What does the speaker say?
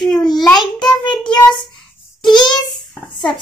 You like the videos, please subscribe.